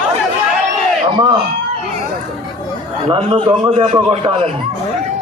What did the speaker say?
అమ్మా, నన్ను దొంగ దెబ్బ కొట్టాలని.